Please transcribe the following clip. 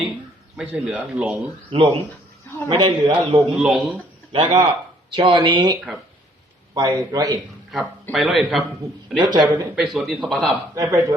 ไม่ใช่เหลือหลง หลง ไม่ได้เหลือหลง หลง แล้วก็ช่อนี้ ครับ ไปร้อยเอ็ด ครับ ไปร้อยเอ็ดครับ อันนี้ แล้วใจไปไหน ไปสวนอินทผลัม ได้ไปสวน